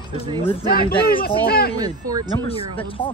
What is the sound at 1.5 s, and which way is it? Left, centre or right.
Speech, left.